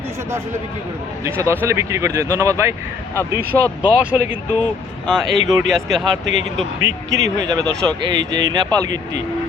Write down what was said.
210 হলে বিক্রি করে দেবো। 210 হলে বিক্রি করে দেবেন। ধন্যবাদ ভাই। 210 হলে কিন্তু এই গরুটি আজকের হাট থেকে কিন্তু বিক্রি হয়ে যাবে দর্শক, এই যে এই নেপাল গিরটি।